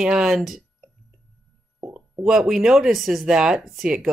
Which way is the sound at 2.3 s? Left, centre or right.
Centre.